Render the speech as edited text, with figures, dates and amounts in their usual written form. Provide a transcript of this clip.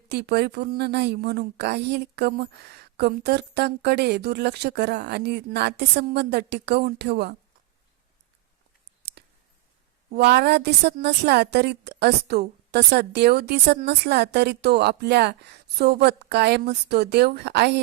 व्यक्ती परिपूर्ण नाही, म्हणून काही कमतरतांकडे दुर्लक्ष करा आणि नातेसंबंध टिकवून ठेवा. वारा दिसत नसला तरी असतो, तसा देव दिसत नसला तरी तो आपल्या सोबत कायम असतो. देव आहे.